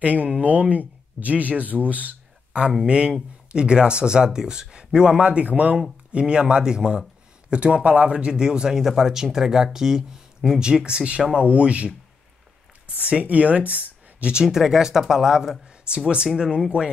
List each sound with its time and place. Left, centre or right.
0.0 s speech: right
2.9 s speech: right
6.1 s speech: right
13.2 s speech: right
14.3 s speech: centre